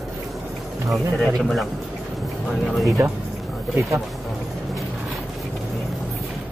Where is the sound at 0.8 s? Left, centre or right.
Centre.